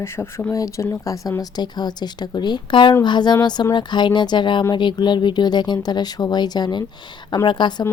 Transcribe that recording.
সব সময়ের জন্য কাঁচা মাছটাই খাওয়ার চেষ্টা করি, কারণ ভাজা মাছ আমরা খাই না। যারা আমার রেগুলার ভিডিও দেখেন তারা সবাই জানেন আমরা কাঁচা।